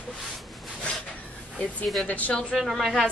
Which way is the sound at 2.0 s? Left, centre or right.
Left.